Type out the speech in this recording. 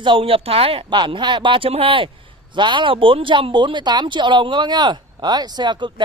Dầu nhập Thái bản 3.2, giá là 448 triệu đồng các bác nhá. Đấy, xe cực đẹp.